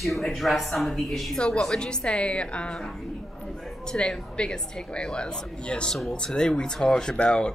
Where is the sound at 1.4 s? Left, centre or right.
Centre.